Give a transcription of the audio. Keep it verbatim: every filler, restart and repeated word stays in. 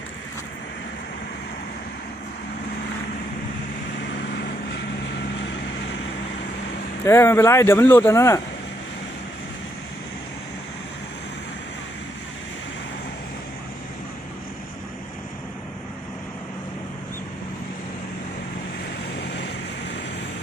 เอ๊ะไม่เป็นไร เดี๋ยวมันหลุดอันนั้นน่ะ